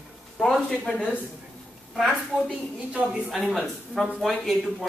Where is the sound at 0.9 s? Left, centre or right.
Left.